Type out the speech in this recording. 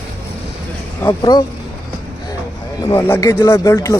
அப்புறம் நம்ம லக்கேஜில் பெல்ட்டில்.